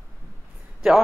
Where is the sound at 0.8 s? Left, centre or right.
Centre.